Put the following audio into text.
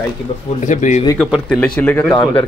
अच्छा, ब्रीवरी के ऊपर तिल्ले शिल्ले का काम।